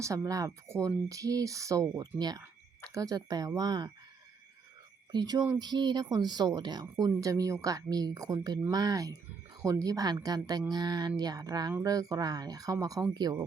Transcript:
สำหรับคนที่โสดเนี่ย ก็จะแปลว่า เป็นช่วงที่ถ้าคนโสดเนี่ย คุณจะมีโอกาสมีคนเป็นม่าย คนที่ผ่านการแต่งงานหย่าร้างเลิกราเนี่ยเข้ามาข้องเกี่ยวกับ